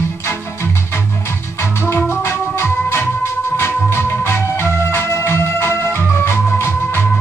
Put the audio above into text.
(no speech)